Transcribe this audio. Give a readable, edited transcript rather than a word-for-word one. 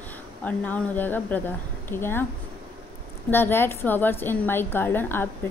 और नाउन हो जाएगा ब्रदर, ठीक है ना। The red flowers in my garden are.